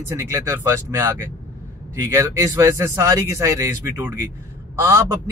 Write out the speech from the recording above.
से निकले थे और फर्स्ट में आ गए, ठीक है। तो इस वजह से सारी की सारी रेस भी टूट गई। आप अपनी।